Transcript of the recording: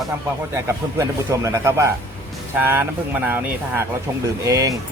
ทำความเข้าใจกับเพื่อนๆท่านผู้ชมเลยนะครับว่าชาน้ำผึ้งมะนาวนี่ถ้าหากเราชงดื่มเอง